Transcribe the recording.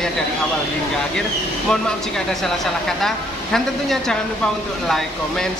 Dari awal hingga akhir. Mohon maaf jika ada salah-salah kata. Dan tentunya jangan lupa untuk like, comment,